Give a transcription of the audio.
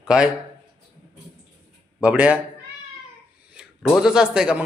काय बाबड्या, रोजच असतंय का मग?